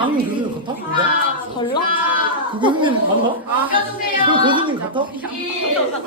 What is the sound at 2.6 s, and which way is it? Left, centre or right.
Speech, centre.